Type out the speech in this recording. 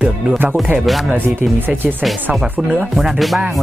Tưởng được. Và cụ thể prompt là gì thì mình sẽ chia sẻ sau vài phút nữa. Nguồn hàng thứ ba, nguồn